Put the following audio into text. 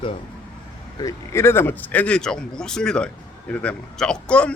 이래 되면 엔진이 조금 무겁습니다. 이래 되면 조금.